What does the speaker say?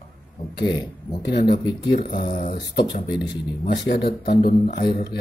Oke, mungkin Anda pikir stop sampai di sini. Masih ada tandon air.